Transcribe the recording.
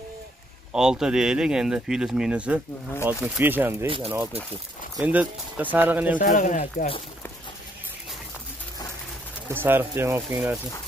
6 deylik endi, plyus minusi 65 ham deylik, ana 65. Endi bitta sarig'ini ham Sarig'ini aka. Bitta sariqni ham olib kelinglarchi.